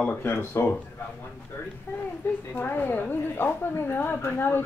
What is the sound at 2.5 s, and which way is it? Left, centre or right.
A woman's voice, left.